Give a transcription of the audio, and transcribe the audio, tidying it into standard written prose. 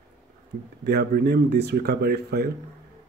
They have renamed this recovery file.